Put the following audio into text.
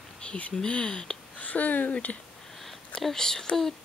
He's mad. Food. There's food.